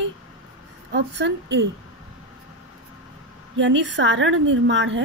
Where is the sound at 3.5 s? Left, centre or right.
Right.